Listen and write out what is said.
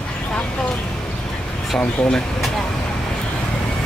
สามคน สามคนเนี่ย จ้ะ